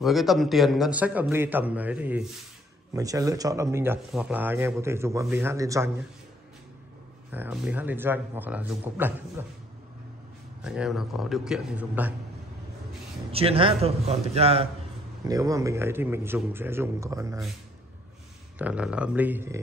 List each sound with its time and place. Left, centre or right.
0.0 s a man's voice: centre
7.2 s a man's voice: centre
10.6 s a man's voice: centre
13.3 s speech: centre
18.6 s a man's voice: centre